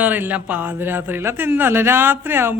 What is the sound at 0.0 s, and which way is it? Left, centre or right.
A man's voice, centre.